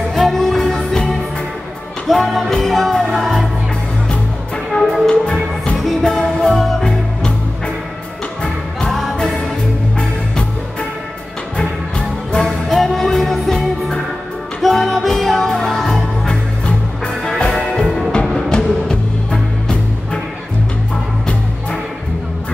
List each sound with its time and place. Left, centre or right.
0.1 s music: centre
4.7 s music: centre
5.2 s music: centre
5.8 s music: centre
6.8 s music: centre
8.8 s music: centre
9.9 s music: centre
12.4 s music: centre
16.3 s music: centre
17.5 s music: centre